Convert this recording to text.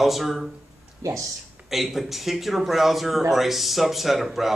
Browser? Yes. A particular browser No. or a subset of browsers?